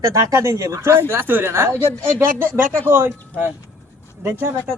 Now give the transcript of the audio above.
একটা ধাক্কা দিন যে, বুঝছো? আস্তে আস্তে হইরে না। ওই যে এই ব্যাগটা কই? হ্যাঁ। দেখছো ব্যাগটা।